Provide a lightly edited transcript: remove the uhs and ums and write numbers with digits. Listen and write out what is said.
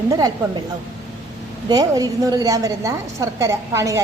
ഒരല്പം വെള്ളവും. ഇത് ഒരു 200 ഗ്രാം വരുന്ന ശർക്കര പാനി.